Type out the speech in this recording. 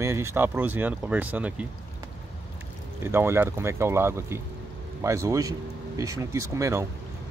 A gente tava proseando, conversando aqui. E dá uma olhada como é que é o lago aqui. Mas hoje o peixe não quis comer não.